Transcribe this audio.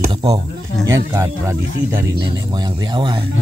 Sapo. Nyan ka tradisi dari nenek moyang dari awai.